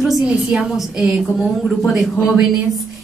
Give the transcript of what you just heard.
Nosotros iniciamos como un grupo de jóvenes.